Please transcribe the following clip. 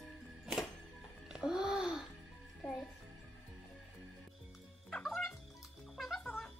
Oh, guys.